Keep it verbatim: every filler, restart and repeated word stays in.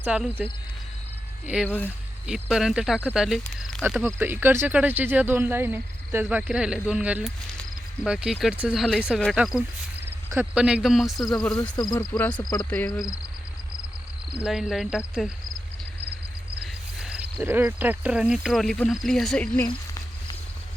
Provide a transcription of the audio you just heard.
चालूच आहे. हे बघा, इथपर्यंत टाकत आले. आता फक्त इकडच्या कडाचे ज्या दोन लाईन आहे त्याच बाकी राहिले, दोन गाडल्या. बाकी इकडचं झालंय सगळं टाकून. खत पण एकदम मस्त जबरदस्त भरपूर असं पडतंय. हे बघा, लाईन लाईन टाकतंय. तर ट्रॅक्टर आणि ट्रॉली पण आपली या साईडने.